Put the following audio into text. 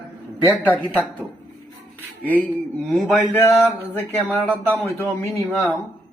ব্যাগটা কি থাকতো? এই মোবাইলটার যে ক্যামেরাটার দাম হইতো মিনিমাম।